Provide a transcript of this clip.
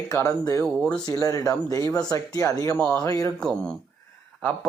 கடந்து ஒரு சிலரிடம் தெய்வ சக்தி அதிகமாக இருக்கும்.